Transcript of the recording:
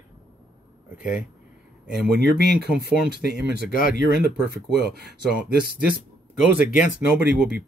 Okay? And when you're being conformed to the image of God, you're in the perfect will. So this goes against nobody will be